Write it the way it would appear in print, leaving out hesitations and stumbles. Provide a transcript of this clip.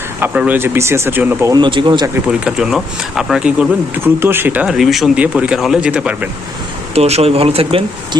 আপনার রয়েছে বিসিএস এর জন্য বা অন্য যে কোনো চাকরি পরীক্ষার জন্য, আপনারা কী করবেন, দ্রুত সেটা রিভিশন দিয়ে পরীক্ষার হলে যেতে পারবেন। তো সবাই ভালো থাকবেন। কি।